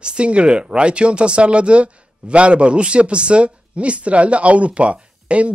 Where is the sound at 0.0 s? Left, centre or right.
Right.